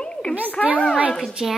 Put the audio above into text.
Give me a Still in my pajamas.